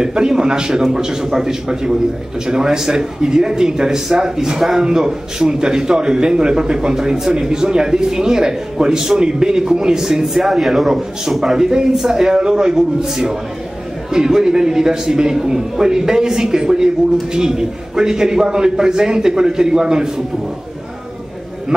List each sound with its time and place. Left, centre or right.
0.0 s a man's voice: centre